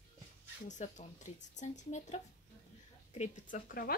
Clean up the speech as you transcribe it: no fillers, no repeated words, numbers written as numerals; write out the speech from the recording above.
Высоту он 30 сантиметров. Крепится в кровать.